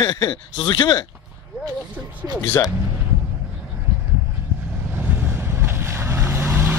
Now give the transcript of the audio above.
Suzuki mi? Ya yapacak bir şey yok. Güzel.